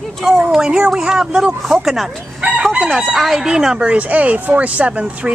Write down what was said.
Oh, and here we have little Coconut. Coconut's ID number is A473.